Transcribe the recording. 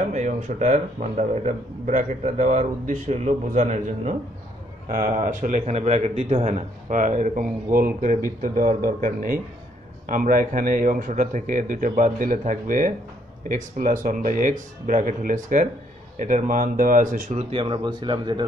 এই অংশটার মানটা, এটা ব্র্যাকেটটা দেওয়ার উদ্দেশ্য হলো বোঝানোর জন্য। আসলে এখানে ব্র্যাকেট দিতে হয় না বা এরকম গোল করে বৃত্ত দেওয়ার দরকার নেই। আমরা এখানে এই অংশটা থেকে দুইটা বাদ দিলে থাকবে x plus one by x bracket whole square. এটার মান দেওয়া আছে, শুরুতেই আমরা বলছিলাম যে এটার।